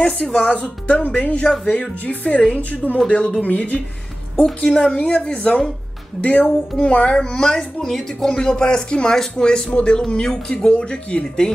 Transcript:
Esse vaso também já veio diferente do modelo do Midih, o que na minha visão deu um ar mais bonito e combinou parece que mais com esse modelo Milk Gold aqui. Ele tem